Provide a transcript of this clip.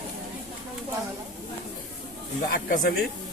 Akkas Ali.